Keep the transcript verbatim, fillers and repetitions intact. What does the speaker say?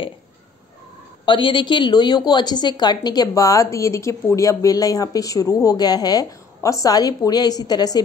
और ये देखिए लोइयों को अच्छे से काटने के बाद ये देखिए पूड़ियाँ बेलना यहाँ पे शुरू हो गया है और सारी पूड़ियाँ इसी तरह से।